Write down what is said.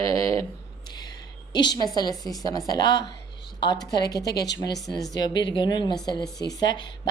İş meselesi ise mesela artık harekete geçmelisiniz diyor. Bir gönül meselesi ise.